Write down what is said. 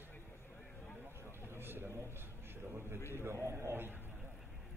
C'est la monte chez le regretté Laurent Henry.